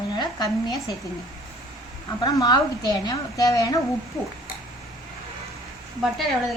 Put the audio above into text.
அதனால் கம்மியாக சேர்த்துங்க. அப்புறம் மாவுக்கு தேவையான உப்பு. பட்டர் எவ்வளோ?